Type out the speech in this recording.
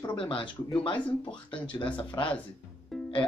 Problemático e o mais importante dessa frase é